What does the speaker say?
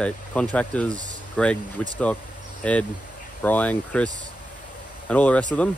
Contractors, Greg, Wittstock, Ed, Brian, Chris, and all the rest of them.